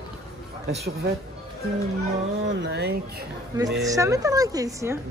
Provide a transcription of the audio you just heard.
Un survêtement Nike. Mais ça m'étonnerait qu'il y ait ici. Hein.